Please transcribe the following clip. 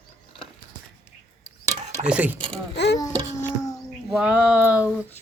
వేసేయ్. Wow.